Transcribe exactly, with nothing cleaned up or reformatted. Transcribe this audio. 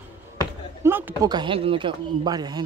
No, poca gente, no que varias gente.